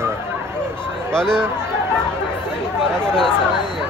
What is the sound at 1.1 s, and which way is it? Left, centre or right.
Speech, centre.